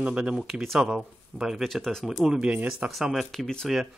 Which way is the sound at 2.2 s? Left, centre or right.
Centre.